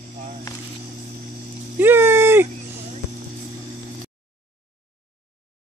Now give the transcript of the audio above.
Yay!